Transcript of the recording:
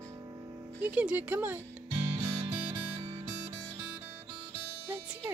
You can do it. Come on. Let's hear